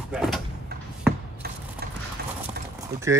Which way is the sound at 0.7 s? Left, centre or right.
Right.